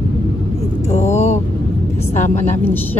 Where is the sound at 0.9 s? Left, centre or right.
Left.